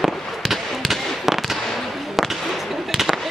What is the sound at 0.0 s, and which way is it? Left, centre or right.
Fireworks, centre.